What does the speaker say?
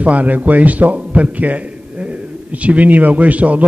Fare questo perché ci veniva questo.